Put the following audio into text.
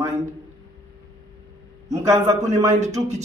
Mind. Mkaanza kuni mind tu.